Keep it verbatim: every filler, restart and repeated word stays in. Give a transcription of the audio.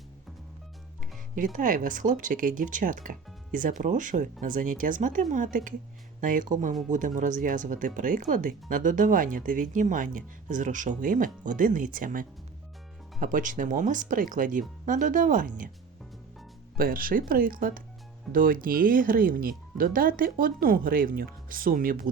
Вітаю вас, хлопчики і дівчатка, і запрошую на заняття з математики, на якому ми будемо розв'язувати приклади на додавання та віднімання з грошовими одиницями. А почнемо ми з прикладів на додавання. Перший приклад. До однієї гривні додати одну гривню, в сумі буде.